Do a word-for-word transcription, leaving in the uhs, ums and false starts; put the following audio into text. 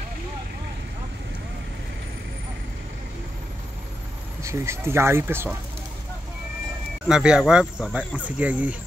Deixa eu estigar aí, pessoal. Na veia agora, pessoal, vai conseguir aí.